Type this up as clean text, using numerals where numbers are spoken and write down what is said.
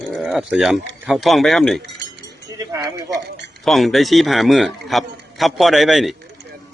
สยามท้องไปครับนี่ 45 มื้อพ่อ ท้องได้ 45 มื้อ ทับพ่อใดไว้นี่